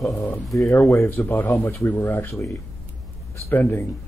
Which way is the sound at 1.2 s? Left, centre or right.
Left.